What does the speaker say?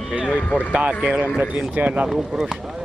Și nu-i purtate, îl înființări la lucru.